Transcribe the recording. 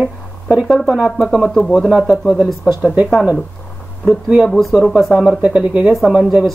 ಪರಿಕಲ್ಪನಾತ್ಮಕ ಮತ್ತು ಬೋಧನಾ ತತ್ವದಲ್ಲಿ ಸ್ಪಷ್ಟತೆ ಕಾಣಲು. ಪೃಥ್ವಿಯ ಭೂಸ್ವರೂಪ ಸಾಮರ್ಥ್ಯ ಕಲಿಕೆಗೆ ಸಮಂಜಸ.